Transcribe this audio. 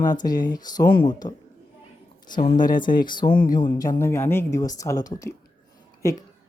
जे एक सोंग होतं, सौंदर्याचं एक सोंग घेऊन जान्हवी अनेक दिवस चालत होती. एक.